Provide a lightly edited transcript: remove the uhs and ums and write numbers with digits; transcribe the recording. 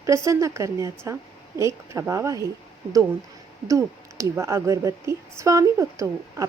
प्रसन्न करण्याचा एक प्रभाव आहे. 2. धूप किंवा अगरबत्ती. स्वामी भक्त.